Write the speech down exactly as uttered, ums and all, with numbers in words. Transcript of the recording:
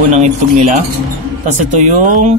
Unang itlog nila. Tapos ito yung